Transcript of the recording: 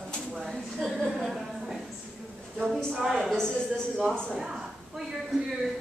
What? Don't be sorry. This is awesome. Yeah. Well, you're.